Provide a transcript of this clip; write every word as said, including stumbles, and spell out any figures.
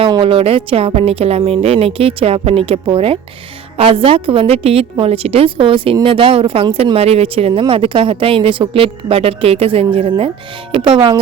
உங்களோட ஷேர் பண்ணிக்கலாமேண்டு இன்றைக்கி ஷேர் பண்ணிக்க போகிறேன். அசாக்கு வந்து டீத் முளைச்சிட்டு, ஸோ சின்னதாக ஒரு ஃபங்க்ஷன் மாதிரி வச்சுருந்தோம். அதுக்காகத்தான் இந்த சாக்லேட் பட்டர் கேக்கை செஞ்சுருந்தேன். இப்போ வாங்க.